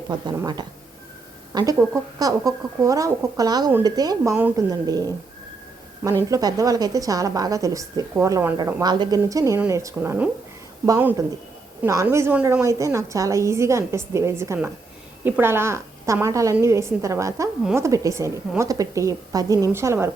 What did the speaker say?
అయిపోద్ది అనమాట. అంటే ఒక్కొక్క ఒక్కొక్క కూర ఒక్కొక్కలాగా వండితే బాగుంటుందండి. మన ఇంట్లో పెద్దవాళ్ళకైతే చాలా బాగా తెలుస్తుంది కూరలు వండడం. వాళ్ళ దగ్గర నుంచే నేను నేర్చుకున్నాను, బాగుంటుంది. నాన్ వెజ్ వండడం అయితే నాకు చాలా ఈజీగా అనిపిస్తుంది వెజ్ కన్నా. ఇప్పుడు అలా టమాటాలన్నీ వేసిన తర్వాత మూత పెట్టేసేయండి. మూత పెట్టి 10 నిమిషాల వరకు.